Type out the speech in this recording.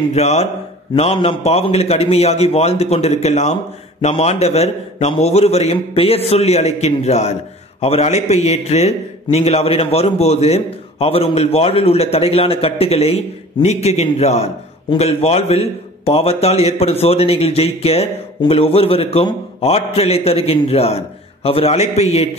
நாம் நம் பாவங்களுக்கு அடிமையாகி வாழ்ந்து கொண்டிருக்கலாம். நம் ஆண்டவர் நம் ஒவ்வொருவரையும் பெயர் சொல்லி அழைக்கின்றார். அவர் அழைப்பை ஏற்று நீங்கள் அவரிடம் வரும்போது அவர் உங்கள் வாழ்வில் உள்ள தடைகளான கட்டுகளை நீக்குகின்றார். உங்கள் வாழ்வில் பாவத்தால் ஏற்படும் சோதனைகள் ஜெயிக்க உங்கள் ஒவ்வொருவருக்கும் ஆற்றலை தருகின்றார். அவர் அழைப்பை ஏற்று.